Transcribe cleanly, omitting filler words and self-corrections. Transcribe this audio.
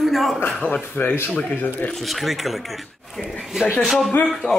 Nou, wat vreselijk is dat, echt verschrikkelijk. Echt. Dat jij zo bukt.